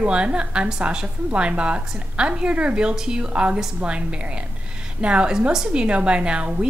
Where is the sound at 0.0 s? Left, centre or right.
Right.